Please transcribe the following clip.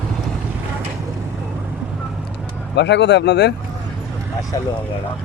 বাসা কোথায় আপনাদের? বাসা লোহাগাড়া।